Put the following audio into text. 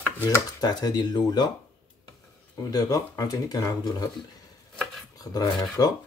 Déjà قطعت هذه الأولى، ودابا عاوتاني كنعاودوا لهاد الخضرة هكا.